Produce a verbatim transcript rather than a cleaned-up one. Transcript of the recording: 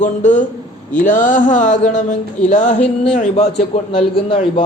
കൊണ്ട് ഇലാഹ ആകണമെങ്കിൽ ഇലാഹിന് ഇബാ നൽകുന്ന ഇബാ.